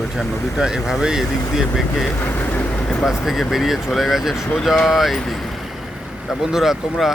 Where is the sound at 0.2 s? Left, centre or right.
Centre.